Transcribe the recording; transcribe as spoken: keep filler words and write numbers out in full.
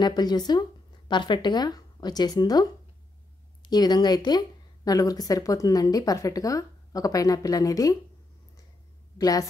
Pineapple juice పర్ఫెక్ట్గా వచ్చేసిందో. ఈ విధంగా అయితే నలుగురికి సరిపోతుందండి పర్ఫెక్ట్గా ఒక పైనాపిల్ అనేది. గ్లాస్.